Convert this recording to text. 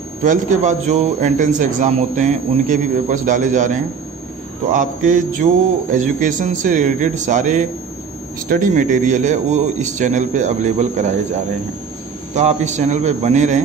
12th के बाद जो एंट्रेंस एग्ज़ाम होते हैं उनके भी पेपर्स डाले जा रहे हैं। तो आपके जो एजुकेशन से रिलेटेड सारे स्टडी मटेरियल है वो इस चैनल पे अवेलेबल कराए जा रहे हैं। तो आप इस चैनल पे बने रहें।